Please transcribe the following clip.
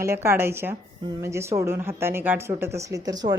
काढायच्या, म्हणजे सोडून हाताने गाठ सुटत असली तर सोडा.